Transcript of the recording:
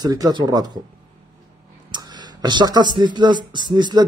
السريتلات والرادكو. عشاقات السنيسلات.